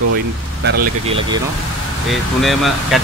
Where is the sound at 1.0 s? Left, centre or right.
Centre.